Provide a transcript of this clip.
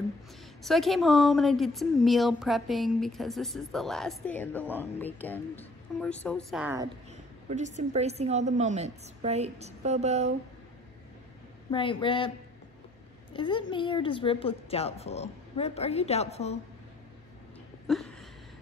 So I came home and I did some meal prepping because this is the last day of the long weekend and we're so sad. We're just embracing all the moments, right, Bobo? Right, Rip? Is it me or does Rip look doubtful? Rip, are you doubtful?